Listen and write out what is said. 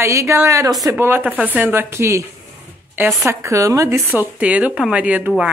Aí, galera, o Cebola tá fazendo aqui essa cama de solteiro pra Maria Eduarda.